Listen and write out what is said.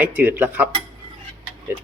จืดแล้วครับ